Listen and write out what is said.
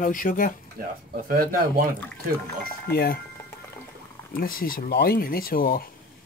No sugar. Yeah, a third. No, one of them. Two of them was. Yeah. And this is lime in it, or...